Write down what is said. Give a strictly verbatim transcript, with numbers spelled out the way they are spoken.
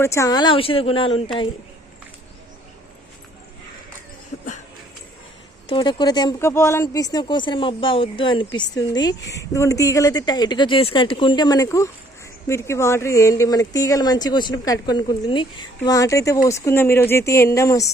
చాలా ఔషధ గుణాలు ఉంటాయి. తోటకూర తెంపుకపోవాలనిపిస్తుంది ఒక్కోసారి, అబ్బా వద్దు అనిపిస్తుంది. ఇదిగోండి, తీగలు అయితే టైట్గా చేసి కట్టుకుంటే మనకు వీటికి వాటర్ ఏంటి, మనకి తీగలు మంచిగా వచ్చినప్పుడు కట్టుకొనుకుంటుంది. వాటర్ అయితే పోసుకుందాం. ఈరోజు అయితే ఎండ మస్తు.